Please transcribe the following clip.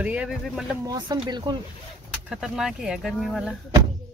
रही है अभी भी, मतलब मौसम बिल्कुल खतरनाक ही है गर्मी वाला।